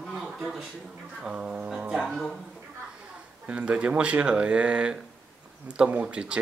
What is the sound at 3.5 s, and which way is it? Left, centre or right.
Speech, centre.